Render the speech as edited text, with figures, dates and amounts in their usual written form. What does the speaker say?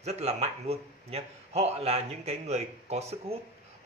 Rất là mạnh luôn nhé. Họ là những cái người có sức hút.